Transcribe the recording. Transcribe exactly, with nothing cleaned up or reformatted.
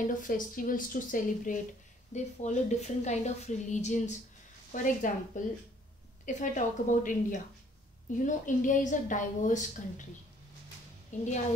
Of festivals to celebrate. They follow different kind of religions. For example, if I talk about India, you know, India is a diverse country. India.